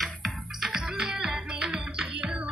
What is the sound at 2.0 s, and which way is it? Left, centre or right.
Music, right.